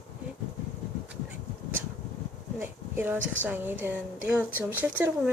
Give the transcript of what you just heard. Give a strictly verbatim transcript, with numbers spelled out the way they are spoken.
네, 네, 자, 네, 이런 색상이 되는데요. 지금 실제로 보면.